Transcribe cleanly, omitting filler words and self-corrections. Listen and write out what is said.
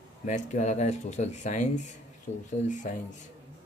Maths के बाद आता है social science. Social science.